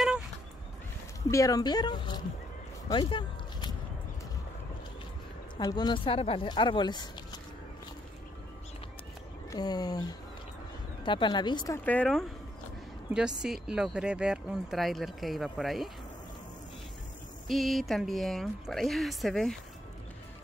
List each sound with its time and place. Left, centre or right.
1.3 s speech: centre
2.9 s a sound: left
5.6 s a woman's voice: centre
9.5 s speech: centre
11.1 s speech: centre
17.5 s speech: centre